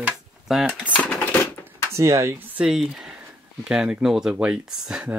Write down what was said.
There's that. So yeah, you can see, again, ignore the weights.